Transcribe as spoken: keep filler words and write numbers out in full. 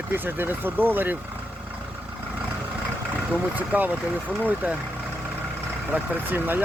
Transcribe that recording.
тисяч дев'ятсот доларів. Кому цікаво, телефонуйте. Тракторці в.